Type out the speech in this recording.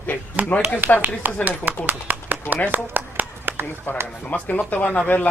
No hay que estar tristes en el concurso. Y con eso tienes para ganar. Nomás que no te van a ver la